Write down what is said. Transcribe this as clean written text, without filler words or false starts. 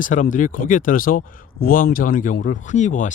사람들이 거기에 따라서 우왕좌왕하는 경우를 흔히 보았습니다.